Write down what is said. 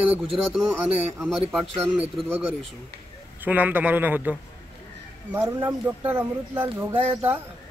ગુજરાતનું અને અમારી પાઠશાળાનું નેતૃત્વ કરીશું. શું નામ તમારું ને હોદ્દો? મારું નામ ડૉક્ટર અમૃતલાલ ભોગાયતા.